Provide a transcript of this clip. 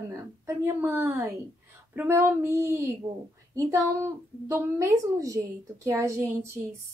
Para minha mãe, para o meu amigo. Então, do mesmo jeito que a gente